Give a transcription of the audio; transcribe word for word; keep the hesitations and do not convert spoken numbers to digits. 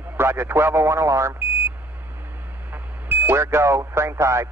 Roger, twelve oh one alarm. We're go, same type.